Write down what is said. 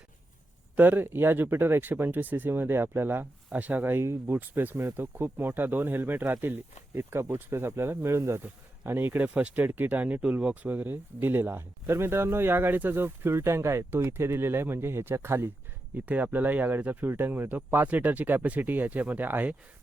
तर या ज्युपिटर 125 सीसीमध्ये आपल्याला अशा काही बूट स्पेस मिळतो. खूप मोठा, दोन हेल्मेट राहतील इतका बूट स्पेस आपल्याला मिळून जातो आणि इकडे first aid kit आणि टूल बॉक्स वगैरे दिलेला आहे. तर मित्रांनो, या गाडीचा जो फ्युल टँक आहे तो इथे दिलेला आहे, म्हणजे ह्याच्या खाली इथे आपल्याला या गाडीचा फ्युल टँक मिळतो. 5 लिटरची कॅपॅसिटी ह्याच्यामध्ये आहे.